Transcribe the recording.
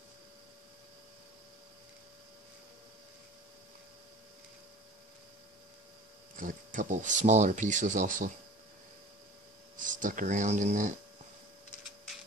Got a couple smaller pieces also stuck around in that.